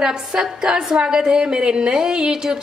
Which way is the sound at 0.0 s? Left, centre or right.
Centre.